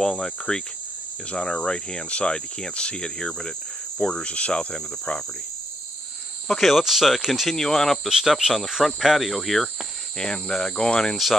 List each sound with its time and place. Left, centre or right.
0.0 s cricket: centre
6.6 s speech: centre
7.4 s cricket: centre
8.1 s speech: centre
10.1 s cricket: centre